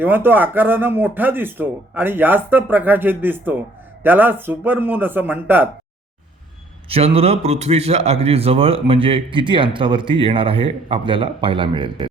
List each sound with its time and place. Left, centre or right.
0.0 s speech: centre
6.8 s a man's voice: right